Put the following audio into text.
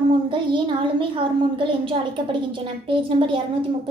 ஹார்மோன்கள் ஏன் ஆளுமை ஹார்மோன்கள் என்று அழைக்கப்படுகின்றன? Page number 230.